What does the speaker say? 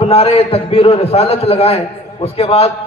नारे तकबीर और रिसालत लगाएं। उसके बाद।